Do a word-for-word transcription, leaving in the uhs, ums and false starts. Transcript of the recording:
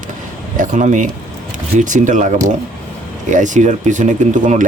এখন আমি হিটসিনটা লাগাবো। এই আইসিটার পিছনে কিন্তু কোনো।